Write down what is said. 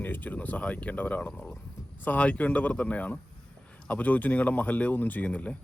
അന്വേഷിച്ചിരുന്നു, സഹായിക്കേണ്ടവരാണെന്നുള്ളത്. സഹായിക്കേണ്ടവർ തന്നെയാണ്. അപ്പോൾ ചോദിച്ചു, നിങ്ങളുടെ മഹല്ല് ഒന്നും ചെയ്യുന്നില്ലേ?